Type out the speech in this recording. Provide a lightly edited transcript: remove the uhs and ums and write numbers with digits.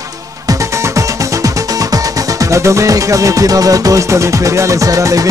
Da domenica 29 agosto l'Imperiale sarà alle